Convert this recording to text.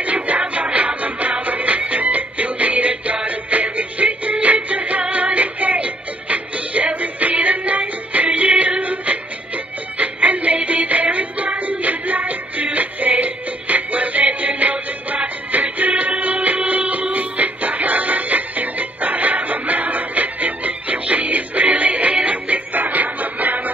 Down Bahama Mama. You'll meet her daughter, they'll be treating you to honey cake. They'll be sweet and nice to you. And maybe there is one you'd like to take. Well, then you know just what to do. Bahama, Bahama Mama. She's really in a six Bahama Mama.